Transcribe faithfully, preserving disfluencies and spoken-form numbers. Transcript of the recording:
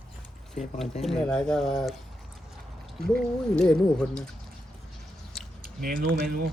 เชฟพรใช้ คุณหลายๆแต่ว่า บุ้ยเล่นูเพิ่นนะ เมนูเมนู